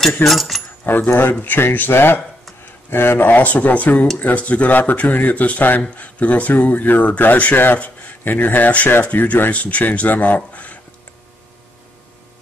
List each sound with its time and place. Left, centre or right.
0.2 s speech: centre
0.8 s speech: left
5.8 s speech: left
7.5 s speech: left